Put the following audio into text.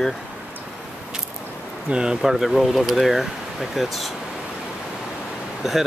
Part of it rolled over there. I think that's the head.